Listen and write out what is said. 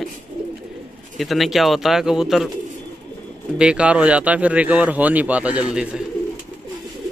इतने क्या होता है, कबूतर बेकार हो जाता है, फिर रिकवर हो नहीं पाता जल्दी से।